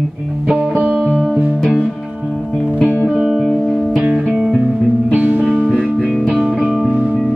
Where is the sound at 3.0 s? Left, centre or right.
Centre.